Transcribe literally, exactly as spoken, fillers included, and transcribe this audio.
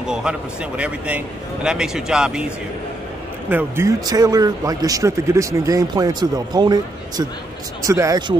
Go one hundred percent with everything, and that makes your job easier. Now, do you tailor like your strength and conditioning game plan to the opponent, to, to the actual